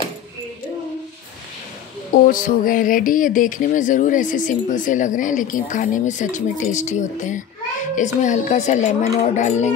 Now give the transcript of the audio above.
Oats हो गए ready. ये देखने में ज़रूर ऐसे सिंपल से लग रहे हैं, लेकिन खाने में सच में टेस्टी होते हैं। इसमें हल्का सा लेमन और डाल लेंगे।